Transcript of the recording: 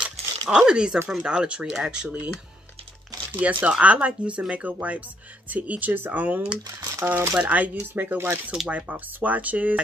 All of these are from Dollar Tree, actually. Yeah, so I like using makeup wipes, to each his own. But I use makeup wipes to wipe off swatches.